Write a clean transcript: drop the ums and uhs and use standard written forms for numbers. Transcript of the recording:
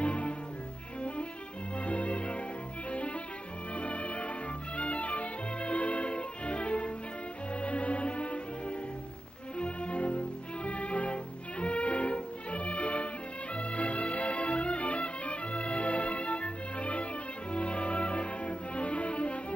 (no speech)